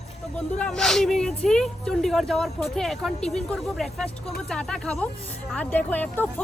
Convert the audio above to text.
তো বন্ধুরা, আমরা নেমে গেছি চণ্ডীগড় যাওয়ার পথে। এখন টিফিন করবো, ব্রেকফাস্ট করবো, চাটা খাবো। আর দেখো এত।